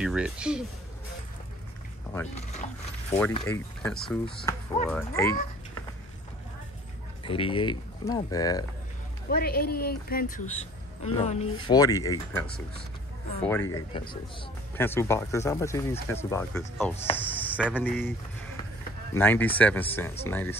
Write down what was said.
Rich. Like 48 pencils for 8.88. Not bad. What are 88 pencils? I'm not these. 48 pencils. 48 pencils. Pencil boxes. How much are these pencil boxes? Oh, 70, 97 cents.